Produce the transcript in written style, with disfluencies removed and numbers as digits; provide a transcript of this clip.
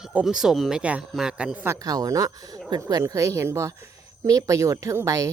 อมส้มไหมจ้ะ หมากกันฟักข้าวเนาะ เพื่อนๆ เคยเห็นบ่ มีประโยชน์เทิงใบ